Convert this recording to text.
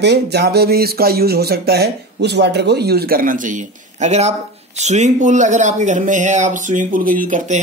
जहां पे भी इसका यूज हो सकता है उस वाटर को यूज करना चाहिए। अगर आप स्विमिंग पूल अगर आपके घर में है, आप स्विमिंग पूल का यूज करते हैं।